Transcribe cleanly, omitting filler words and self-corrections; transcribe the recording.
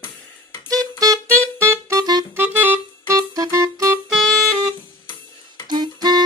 (no speech)